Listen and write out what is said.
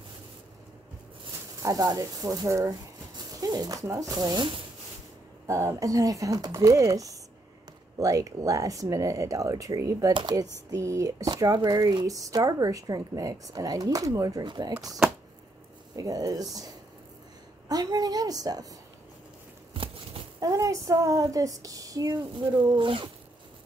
I bought it for her kids mostly. And then I found this like last minute at Dollar Tree, but it's the strawberry Starburst drink mix, and I needed more drink mix because I'm running out of stuff. And then I saw this cute little